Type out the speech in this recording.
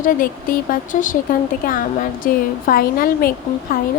দেখতেই পাচ্ছ, সেখান থেকে আমার যে ফাইনাল।